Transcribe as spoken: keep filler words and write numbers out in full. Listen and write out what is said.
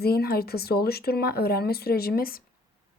Zihin haritası oluşturma, öğrenme sürecimiz.